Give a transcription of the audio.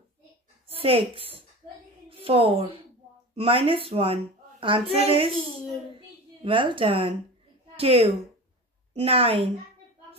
6, 4, minus 1. Answer is? Well done. 2, 9,